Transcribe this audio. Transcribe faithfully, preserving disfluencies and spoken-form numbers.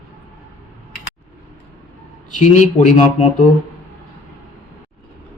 চিনি পরিমাপ মতো।